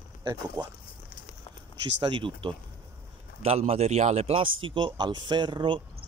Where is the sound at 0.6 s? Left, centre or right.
Right.